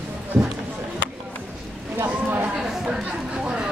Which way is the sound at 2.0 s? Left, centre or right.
Right.